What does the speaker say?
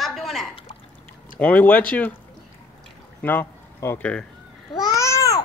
Stop doing that. Want me to wet you? No? Okay.